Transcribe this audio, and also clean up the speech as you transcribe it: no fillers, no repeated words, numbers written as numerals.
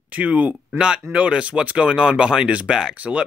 to not notice what's going on behind his back. So let